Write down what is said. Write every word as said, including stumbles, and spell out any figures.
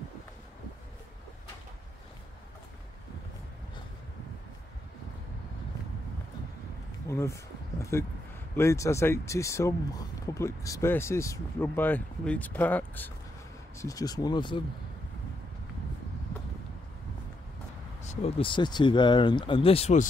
One of, I think, Leeds has eighty some public spaces run by Leeds Parks. This is just one of them. So the city there, and, and this was